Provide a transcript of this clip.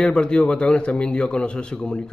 El Partido Patagones también dio a conocer su comunicado.